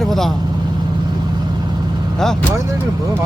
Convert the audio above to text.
보다. 어? 많이 늘기는 뭐.